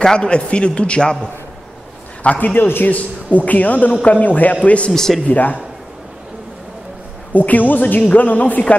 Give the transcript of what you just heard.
Pecado é filho do diabo. Aqui Deus diz: o que anda no caminho reto, esse me servirá. O que usa de engano não ficará.